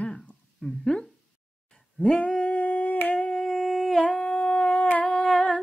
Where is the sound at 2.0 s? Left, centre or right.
Left.